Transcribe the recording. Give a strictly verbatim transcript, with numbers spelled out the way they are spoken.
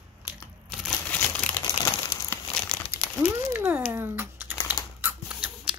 Mm.